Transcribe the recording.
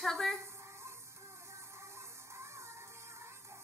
October.